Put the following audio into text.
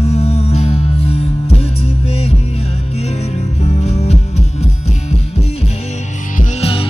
तुझ पे ही आके रुकूं।